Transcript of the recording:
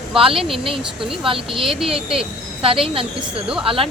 వాళ్ళే నిర్ణయించుకుని వాళ్ళకి ఏది అయితే సరైనది అనిపిస్తుందో అలాంటి.